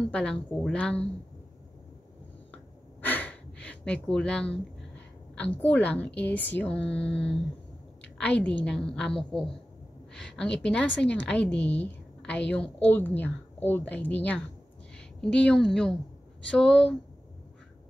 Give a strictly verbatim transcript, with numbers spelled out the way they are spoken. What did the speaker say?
Palang kulang. May kulang. Ang kulang is yung I D ng amo ko. Ang ipinasa niyang I D ay yung old niya, old I D niya. Hindi yung new. So,